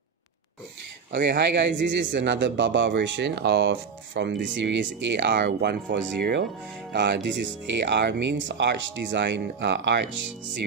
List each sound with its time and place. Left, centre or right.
1.1 s a man's voice: right